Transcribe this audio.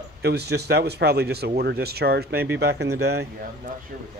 It was just, that was probably just a water discharge maybe back in the day. Yeah, I'm not sure what